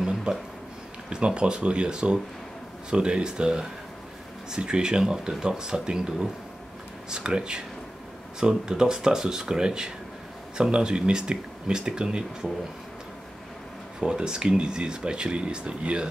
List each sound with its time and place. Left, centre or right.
0.0 s a sound: centre
1.1 s speech: right
13.9 s speech: right